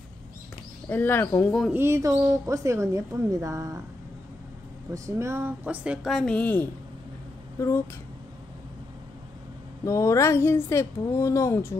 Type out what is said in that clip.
LR002도 꽃색은 예쁩니다. 보시면 꽃색감이 이렇게 노랑, 흰색, 분홍,